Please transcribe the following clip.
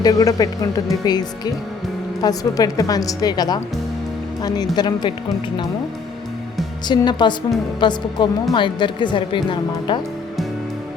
కూడా పెట్టుకుంటుంది ఫేస్కి. పసుపు పెడితే మంచిదే కదా అని ఇద్దరం పెట్టుకుంటున్నాము. చిన్న పసుపు కొమ్ము మా ఇద్దరికి సరిపోయిందనమాట.